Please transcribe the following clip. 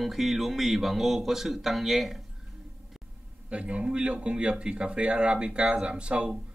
Trong khi lúa mì và ngô có sự tăng nhẹ. Ở nhóm nguyên liệu công nghiệp thì cà phê Arabica giảm sâu.